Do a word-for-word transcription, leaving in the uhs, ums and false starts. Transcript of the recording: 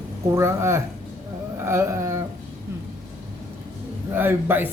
Kurang ah, ah, ah, ay.